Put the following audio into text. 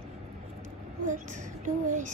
What do I